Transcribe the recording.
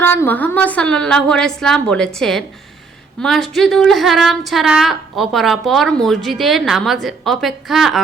মুহাম্মদ সাল্লাল্লাহু আলাইহি ইসলাম বলেছেন, মসজিদুল হারাম ছাড়া অপরাপর মসজিদে নামাজ অপেক্ষা।